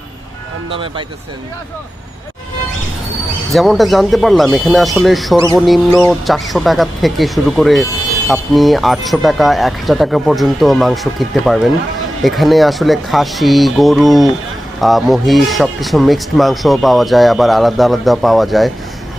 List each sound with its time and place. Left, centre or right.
0.7 s speech: centre
3.5 s speech: centre